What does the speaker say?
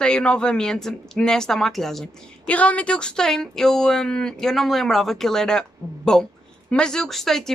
Novamente nesta maquilhagem. E realmente eu gostei, eu não me lembrava que ele era bom, mas eu gostei.